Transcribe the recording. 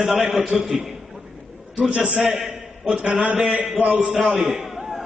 Daleko čuti. Čuće se od Kanade do Australije.